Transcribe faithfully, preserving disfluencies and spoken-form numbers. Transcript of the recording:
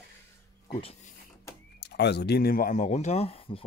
Gut. Also, die nehmen wir einmal runter. Müssen wir